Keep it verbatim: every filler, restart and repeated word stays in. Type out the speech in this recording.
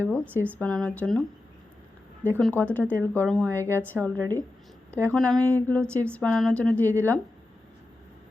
দেবো চিপস বানানোর জন্য। দেখুন কতটা তেল গরম হয়ে গেছে অলরেডি। তো এখন আমি এগুলো চিপস বানানোর জন্য দিয়ে দিলাম।